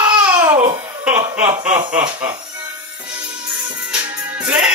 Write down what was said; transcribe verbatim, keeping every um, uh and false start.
Oh!